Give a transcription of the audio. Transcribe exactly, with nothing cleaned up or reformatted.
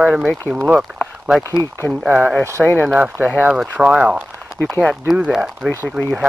To make him look like he can uh, is sane enough to have a trial. You can't do that. Basically, you have.